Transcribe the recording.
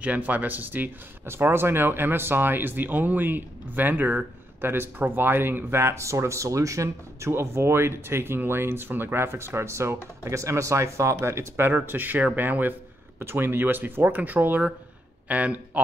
Gen 5 SSD. As far as I know, MSI is the only vendor that is providing that sort of solution to avoid taking lanes from the graphics card. So I guess MSI thought that it's better to share bandwidth between the USB 4 controller and